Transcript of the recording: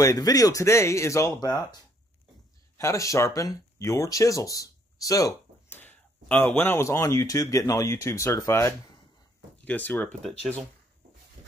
The video today is all about how to sharpen your chisels. So, when I was on YouTube, getting all YouTube certified, you guys see where I put that chisel?